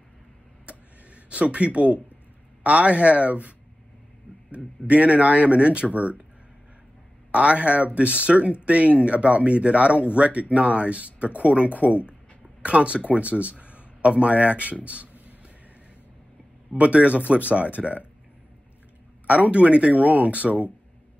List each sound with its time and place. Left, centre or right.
0.7 s a sound: right
2.6 s speech: right
7.2 s speech: right
14.9 s a sound: right
16.7 s speech: right
19.2 s speech: right